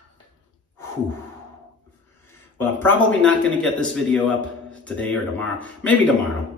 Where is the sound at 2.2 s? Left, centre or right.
Centre.